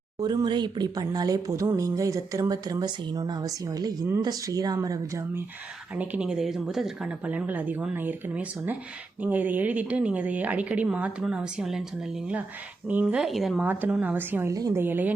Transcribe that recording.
ஒரு முறை இப்படி பண்ணாலே போதும். நீங்கள் இதை திரும்ப திரும்ப செய்யணும்னு அவசியம் இல்லை. இந்த ஸ்ரீராம நவமி அன்னைக்கு நீங்கள் இதை எழுதும்போது அதற்கான பலன்கள் அதிகம்னு நான் ஏற்கனவே சொன்னேன். நீங்கள் இதை எழுதிட்டு நீங்கள் இதை அடிக்கடி மாற்றணும்னு அவசியம் இல்லைன்னு சொன்னேன் இல்லைங்களா? நீங்கள் இதை மாற்றணும்னு அவசியம் இல்லை. இந்த இலையை.